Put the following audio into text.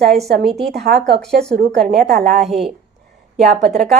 समितीत हा कक्ष सुरू करण्यात आला आहे. या पत्रकार.